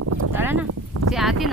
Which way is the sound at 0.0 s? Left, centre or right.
Right.